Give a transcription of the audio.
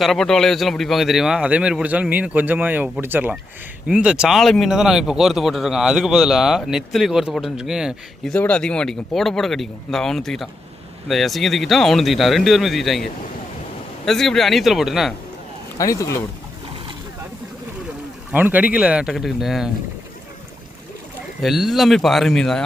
கரப்பட்டு வலையை வச்சுலாம் பிடிப்பாங்க தெரியுமா? அதேமாதிரி பிடிச்சாலும் மீன் கொஞ்சமாக பிடிச்சிடலாம். இந்த சாலை மீனை தான் நாங்கள் இப்போ கோர்த்து போட்டுட்ருக்கோம். அதுக்கு பதிலாக நெத்திலி கோர்த்து போட்டுருக்கோம். இதை விட அதிகமாக அடிக்கும், போட போட கடிக்கும். இந்த அவனு தூக்கிட்டான், இந்த எசைக்கும் தூக்கிட்டான், அவனும் தூக்கிட்டான், ரெண்டு பேருமே தூக்கிட்டாங்க. எசைக்கு இப்படி அணியத்தில் போட்டுண்ணா, அணியத்துக்குள்ளே போடு. அவனுக்கு அடிக்கலை டக்கு டக்குன்னு. எல்லாமே பாறை மீன் தான்.